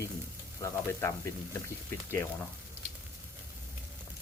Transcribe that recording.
แล้วก็เอาไปตำเป็นน้ำพริกเป็นแจ่วเนาะ